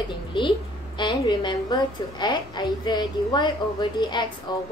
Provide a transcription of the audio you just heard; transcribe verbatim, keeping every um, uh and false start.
Accordingly, and remember to add either dy over dx or